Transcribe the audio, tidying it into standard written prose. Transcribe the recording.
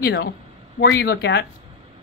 You know, where you look at.